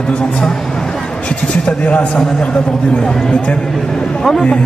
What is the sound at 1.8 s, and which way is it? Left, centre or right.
Speech, left.